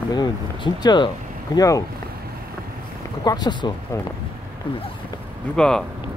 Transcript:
왜냐면 진짜 그냥 꽉 찼어, 사람이. 누가.